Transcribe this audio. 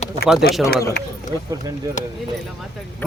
ಉಪಾಧ್ಯಕ್ಷರು ಮಾತ್ರ.